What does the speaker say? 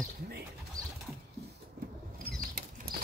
Man.